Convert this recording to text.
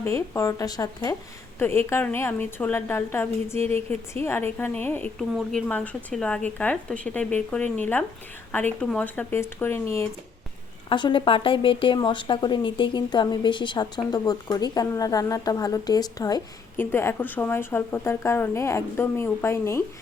পরোটার সাথে। তো এ কারণে আমি ছোলার ডালটা ভিজিয়ে রেখেছি। আর এখানে একটু মুরগির মাংস ছিল আগেকার, তো সেটাই বের করে নিলাম আর একটু মশলা পেস্ট করে নিয়েছি। আসলে পাটায় বেটে মশলা করে নিতেই কিন্তু আমি বেশি স্বাচ্ছন্দ্য বোধ করি, কেননা রান্নাটা ভালো টেস্ট হয়। কিন্তু এখন সময় স্বল্পতার কারণে একদমই উপায় নেই।